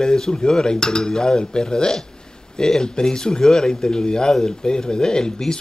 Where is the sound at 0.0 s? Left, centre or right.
Centre.